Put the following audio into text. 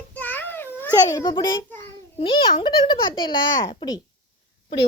சரி, இப்போ புடி. நீ அங்கிட்ட அங்கிட்ட பார்த்தேல, புடி புடி.